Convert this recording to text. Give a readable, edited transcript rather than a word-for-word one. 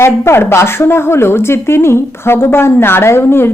একবার বাসনা হলো যে তিনি ভগবান নারায়ণের